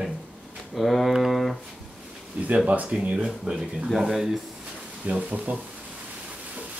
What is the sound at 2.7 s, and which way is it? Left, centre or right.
Speech, right.